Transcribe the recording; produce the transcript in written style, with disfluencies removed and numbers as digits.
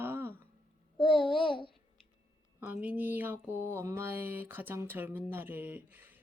왜? 아민이하고 엄마의 가장 젊은 날을.